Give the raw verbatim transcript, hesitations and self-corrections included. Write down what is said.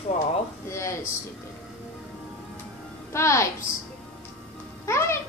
Wall. That is stupid. Pipes. I